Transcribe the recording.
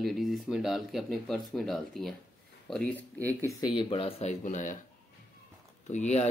Ladies इसमें डाल के अपने पर्स में डालती हैं और इस एक इससे ये बड़ा साइज़ बनाया। तो ये।